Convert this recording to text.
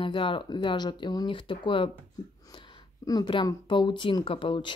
вяжут, и у них такое, ну, прям паутинка получается.